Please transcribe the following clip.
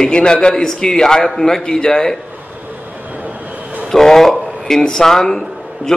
लेकिन अगर इसकी रियायत न की जाए तो इंसान जो।